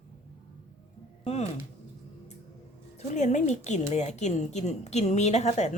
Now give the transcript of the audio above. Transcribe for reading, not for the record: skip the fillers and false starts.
ทุเรียนไม่มีกลิ่นเลยอะกลิ่นมีนะคะ แต่